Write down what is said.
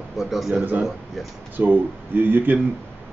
But thus says the Lord. Yes. So you can.